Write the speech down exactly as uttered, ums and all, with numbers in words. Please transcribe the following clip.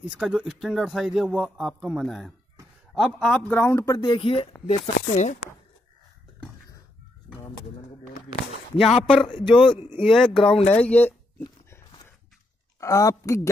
इसका जो standard size है वो आपका मना है। अब आप ग्राउंड पर देखिए, देख सकते हैं यहाँ पर जो ये ग्राउंड है ये आपकी।